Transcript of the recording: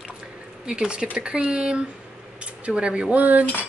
You can skip the cream, do whatever you want.